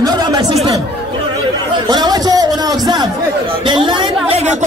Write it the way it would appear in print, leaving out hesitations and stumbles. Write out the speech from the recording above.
No run by system. Una watch o, una observe. Di layn we gɛt